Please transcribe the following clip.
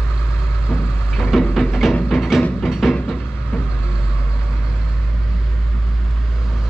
(no speech)